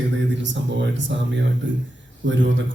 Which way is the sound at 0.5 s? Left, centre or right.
Right.